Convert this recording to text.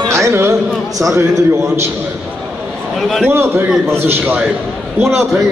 Eine Sache hinter die Ohren schreiben. Unabhängig, was sie schreiben. Unabhängig.